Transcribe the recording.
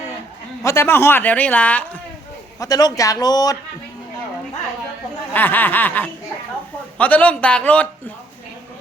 ฮอดแต่มาฮอดเดี๋ยวนี้ล่ะ ฮอดแต่ลงจากรถ ฮอดแต่ลงจากรถ